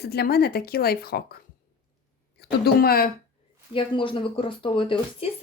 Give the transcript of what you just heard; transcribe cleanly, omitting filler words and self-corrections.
Це для мене такий лайфхак. Хто думає, як можна використовувати ось ці